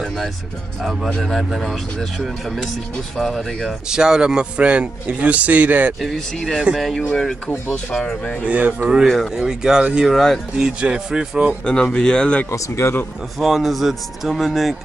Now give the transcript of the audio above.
Sehr nice sogar. Aber der Nightliner war schon sehr schön. Vermisse ich Busfahrer, Digga. Shout out, my friend, if you see that. If you see that, man, you were a cool Busfahrer, man. Yeah, for real. And we got it here, right? DJ Free Throw. Dann haben wir hier Alec aus dem Ghetto. Da vorne sitzt Dominik.